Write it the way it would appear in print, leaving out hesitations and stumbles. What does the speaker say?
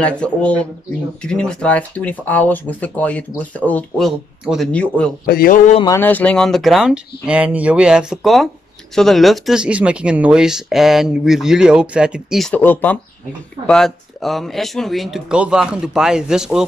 Like the oil, we didn't even drive 24 hours with the car yet with the old oil or the new oil. But the oil man is laying on the ground, and here we have the car. So the lifters is making a noise, and we really hope that it is the oil pump. But Ashwin went to Goldwagen to buy this oil.